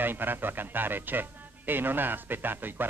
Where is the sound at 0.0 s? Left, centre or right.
Right.